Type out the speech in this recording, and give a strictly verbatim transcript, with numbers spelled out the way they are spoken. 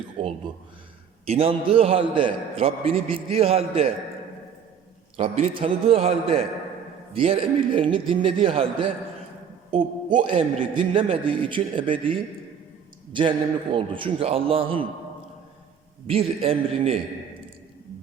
Oldu. İnandığı halde, Rabbini bildiği halde, Rabbini tanıdığı halde, diğer emirlerini dinlediği halde o, o emri dinlemediği için ebedi cehennemlik oldu. Çünkü Allah'ın bir emrini